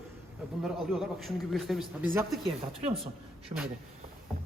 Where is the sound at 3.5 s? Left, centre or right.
Centre.